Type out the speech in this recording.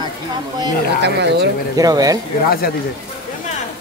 Mira, está maduro. Quiero ver. Gracias, dice.